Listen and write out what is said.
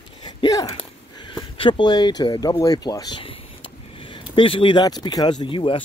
Yeah, AAA to AA plus. Basically, that's because the U.S.